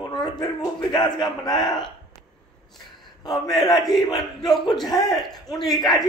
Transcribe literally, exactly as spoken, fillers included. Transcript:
उन्होंने फिर भूमि विकास का बनाया और मेरा जीवन जो कुछ है उन्हीं का।